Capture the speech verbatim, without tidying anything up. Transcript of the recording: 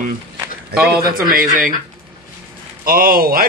Oh, that's amazing. Oh, I